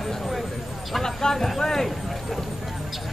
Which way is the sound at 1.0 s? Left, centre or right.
Centre.